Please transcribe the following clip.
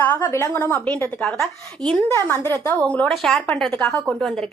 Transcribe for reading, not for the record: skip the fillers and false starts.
விளங்கணும் அப்படின்றதுக்காக தான் இந்த மந்திரத்தை உங்களோட ஷேர் பண்றதுக்காக கொண்டு வந்திருக்கேன்.